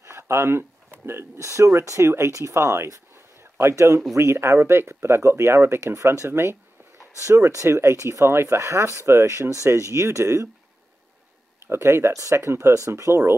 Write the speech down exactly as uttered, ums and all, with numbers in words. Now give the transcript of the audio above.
Um, Surah two eighty-five. I don't read Arabic, but I've got the Arabic in front of me. Surah two eighty-five, the Hafs version says you do. Okay, that's second person plural.